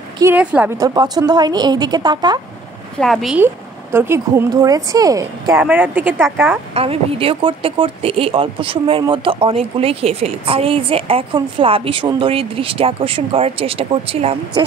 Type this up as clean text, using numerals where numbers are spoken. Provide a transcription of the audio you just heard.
কি রে ফ্লাবি, তোর পছন্দ হয়নি? এই দিকে তাকা। ফ্লাবি, তোর কি ঘুম ধরেছে? ক্যামেরার দিকে তাকা। আমি ভিডিও করতে করতে এই অল্প সময়ের মধ্যে অনেকগুলোই খেয়ে ফেলেছি। আর এই যে এখন ফ্লাবি সুন্দরী দৃষ্টি আকর্ষণ করার চেষ্টা করছিলাম।